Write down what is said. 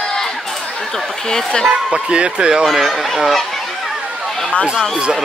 To pakete. Pakete, ja, one Ramazanske.